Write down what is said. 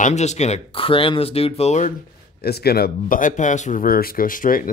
I'm just gonna cram this dude forward. It's gonna bypass reverse, go straight into